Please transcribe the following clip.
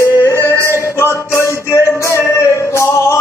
কতই জেনে।